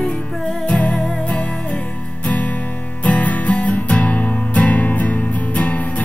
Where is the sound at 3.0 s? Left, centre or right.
Left.